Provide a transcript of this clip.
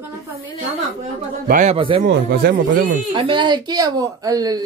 Vaya, pasemos, pasemos, pasemos. Ahí me das el kia, vos.